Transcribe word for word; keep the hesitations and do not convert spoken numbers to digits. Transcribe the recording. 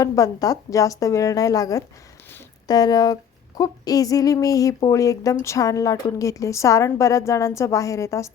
बनतात, जास्त वेळ नाही लागत. तर खूप इझिली मी ही पोळी एकदम छान लाटून घेतली. सारण बऱ्याच जणांचं बाहेर येत असतं.